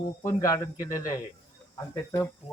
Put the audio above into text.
Open garden केलेलं आहे आणि त्याचं.